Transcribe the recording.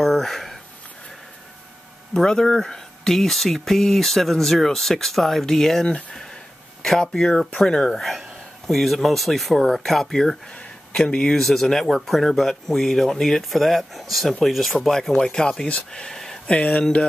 Our Brother DCP7065DN copier printer. We use it mostly for a copier. Can be used as a network printer, but we don't need it for that. Simply just for black and white copies. And